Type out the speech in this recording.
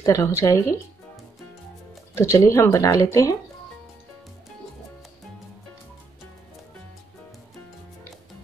तरह हो जाएगी। तो चलिए हम बना लेते हैं।